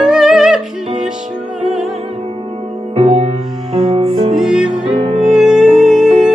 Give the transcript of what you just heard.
Glücklich schön. Sie.